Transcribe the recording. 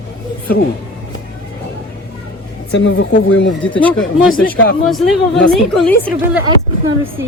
Сру. Це ми виховуємо в діточках. Можливо, вони колись робили експорт на Росію.